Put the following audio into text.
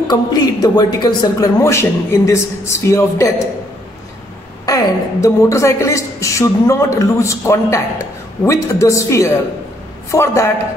Complete the vertical circular motion in this sphere of death, and the motorcyclist should not lose contact with the sphere. For that,